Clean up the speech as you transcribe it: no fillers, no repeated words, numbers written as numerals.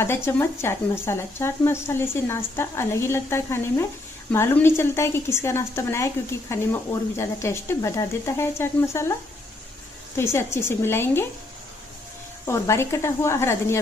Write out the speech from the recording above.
आधा चम्मच चाट मसाला। चाट मसाले से नाश्ता अलग ही लगता है खाने में, मालूम नहीं चलता है कि किसका नाश्ता बनाया, क्योंकि खाने में और भी ज़्यादा टेस्ट बढ़ा देता है चाट मसाला। तो इसे अच्छे से मिलाएंगे और बारीक कटा हुआ हरा धनिया।